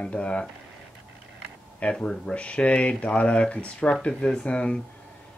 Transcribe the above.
Edward Ruscha, Dada, Constructivism.